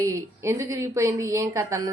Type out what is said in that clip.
ఎందుకు ఇరిగిపోయింది, ఏం కథ అన్నది.